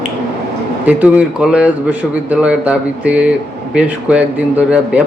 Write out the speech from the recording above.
Titumir college বিশ্ববিদ্যালয়ের দাবিতে বেশ কয়েকদিন ধরে।